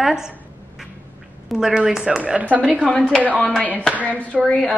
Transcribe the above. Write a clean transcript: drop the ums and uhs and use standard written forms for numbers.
Literally so good. Somebody commented on my Instagram story.